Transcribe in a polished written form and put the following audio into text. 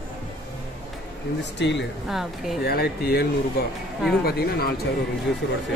இது steel. Okay. 7700 ரூபாய். இதுவும் பார்த்தீங்கன்னா 4 சேர் வரும் ஜூஸரோட.